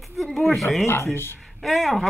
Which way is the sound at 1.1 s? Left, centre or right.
Left.